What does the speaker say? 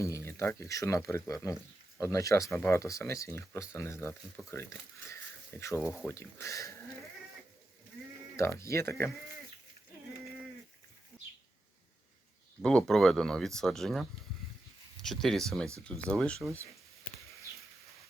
Так, якщо, наприклад, ну, одночасно багато самиць, він їх просто не здатен покрити, якщо в охоті. Так, є таке. Було проведено відсадження. Чотири самиці тут залишились.